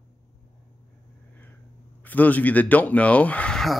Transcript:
For those of you that don't know,